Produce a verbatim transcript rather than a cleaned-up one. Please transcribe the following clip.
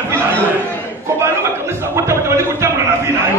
Vie na yo. Kobanda makambo nyonso na kotambola bandi kotambola na vie na yo.